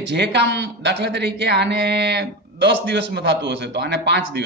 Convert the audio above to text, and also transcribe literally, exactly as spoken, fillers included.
જે કામ દાખલા તરીકે આને દસ દિવસમાં થતું હશે તો આને પાંચ દિવસ.